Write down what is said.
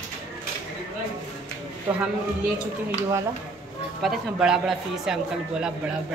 तो हम ले चुके हैं ये वाला, पता है इसमें बड़ा बड़ा पीस है, अंकल बोला बड़ा बड़ा।